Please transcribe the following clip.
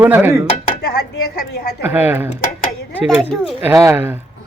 না কেন? হাত দিয়ে খাবি, হাতে। হ্যাঁ, ঠিক আছে, হ্যাঁ।